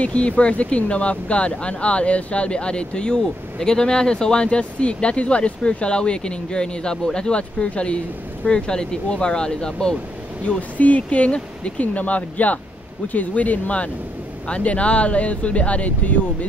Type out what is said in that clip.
Seek ye first the kingdom of God, and all else shall be added to you. You get what I say? So once you seek, that is what the spiritual awakening journey is about. That is what spirituality overall is about. You seeking the kingdom of Jah, which is within man, and then all else will be added to you.